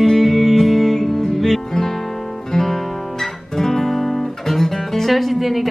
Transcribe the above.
Zo ziet ik.